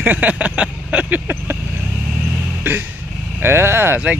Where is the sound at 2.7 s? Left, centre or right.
Right.